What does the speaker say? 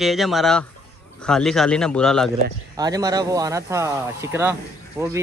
Cage हमारा खाली खाली ना बुरा लग रहा है। आज हमारा वो आना था शिकरा, वो भी।